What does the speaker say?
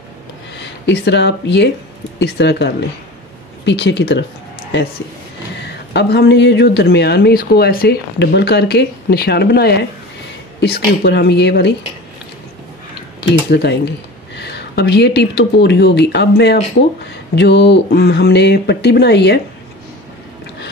इस तरह आप ये इस तरह कर लें पीछे की तरफ ऐसे। अब हमने ये जो दरमियान में इसको ऐसे डबल करके निशान बनाया है, इसके ऊपर हम ये वाली चीज़ लगाएंगे। अब ये टिप तो पूरी होगी। अब मैं आपको जो हमने पट्टी बनाई है।